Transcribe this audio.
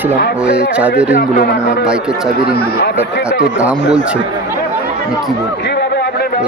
ছিলাম ওই চাবি রিংগুলো, মানে বাইকের চাবি রিংগুলো, বাট এত দাম বলছে, মানে কী বলবো। ওই।